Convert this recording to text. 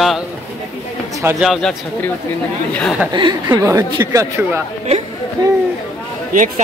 छज्जा उज्जा छतरी उतरी नहीं लिया, बहुत दिक्कत हुआ। एक।